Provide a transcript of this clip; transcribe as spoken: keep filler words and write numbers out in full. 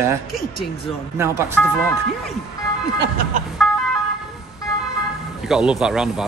Keating's on. Now back to the vlog. Yay! You gotta love that roundabout.